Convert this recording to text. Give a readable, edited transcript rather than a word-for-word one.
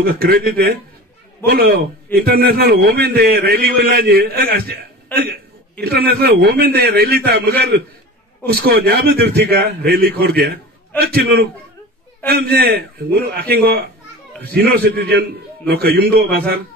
Credit hai. Bolo International Women Day rally bilanye, International Women Day rally tha, magar usko Nyabi Dirchi ka rally kar diya. Achi nunu, emje ngunu aking go senior citizen noke yumdo Basar.